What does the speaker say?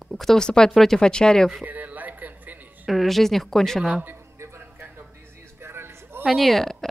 Кто выступает против ачарьев, жизнь их кончена. Они